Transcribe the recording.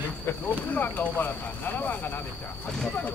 6番が小原さん、7番がなべちゃん、8番。